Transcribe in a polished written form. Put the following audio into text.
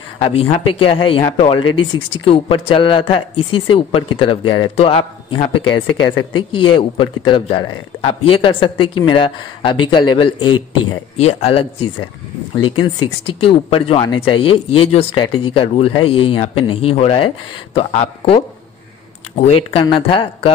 अब यहाँ पे क्या है, यहाँ पे ऑलरेडी 60 के ऊपर चल रहा था, इसी से ऊपर की तरफ गया है, तो आप यहाँ पे कैसे कह सकते हैं कि ये ऊपर की तरफ जा रहा है। आप ये कर सकते हैं कि मेरा अभी का लेवल 80 है, ये अलग चीज़ है, लेकिन 60 के ऊपर जो आने चाहिए, ये जो स्ट्रेटेजी का रूल है ये यहाँ पे नहीं हो रहा है। तो आपको वेट करना था कब।